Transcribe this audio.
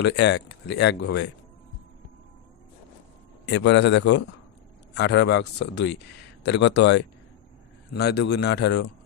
হলো 1, তাহলে 1 হবে। এরপর আছে দেখো 18 ভাগ 2, তাহলে কত হয়? 9 দুগুণে 18।